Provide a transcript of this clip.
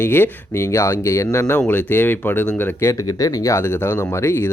நீங்கள் அங்கே என்னென்ன உங்களுக்கு தேவைப்படுதுங்கிற கேட்டுக்கிட்டு நீங்கள் அதுக்கு தகுந்த மாதிரி இது.